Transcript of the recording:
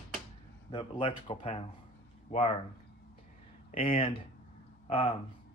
The electrical panel wiring. And